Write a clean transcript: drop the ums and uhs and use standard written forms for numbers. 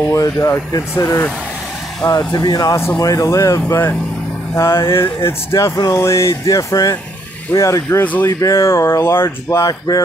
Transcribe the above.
Would consider to be an awesome way to live, but it's definitely different. We had a grizzly bear or a large black bear.